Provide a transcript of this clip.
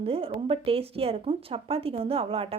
வந்து ரொம்ப டேஸ்டியாக இருக்கும். சப்பாத்திக்கு வந்து அவ்வளோ.